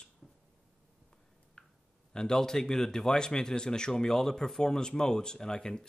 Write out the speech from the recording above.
And that'll take me to device maintenance. It's going to show me all the performance modes, and I can